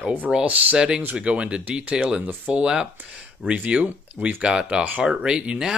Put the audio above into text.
Overall settings, we go into detail in the full app review. We've got heart rate.